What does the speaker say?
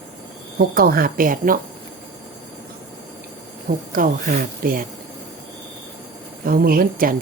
6958 เนาะ 6958 เอามื้อวันจันทร์